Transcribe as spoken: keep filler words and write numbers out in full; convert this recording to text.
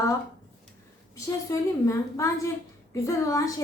Bir şey söyleyeyim mi? Bence güzel olan şey.